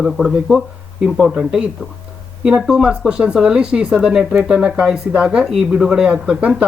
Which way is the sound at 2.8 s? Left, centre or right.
Centre.